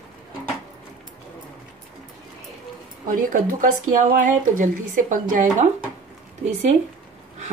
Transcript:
और ये कद्दूकस किया हुआ है तो जल्दी से पक जाएगा। तो इसे।